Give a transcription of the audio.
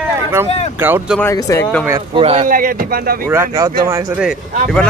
একদম ক্ৰাউড জমা হৈ গৈছে একদম ইয়াত, পুৰা ক্ৰাউড জমা হৈ গৈছে দেই।